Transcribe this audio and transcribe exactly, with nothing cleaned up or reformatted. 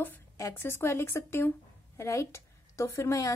X square लिख सकती हूँ, राइट। तो फिर मैं यहाँ।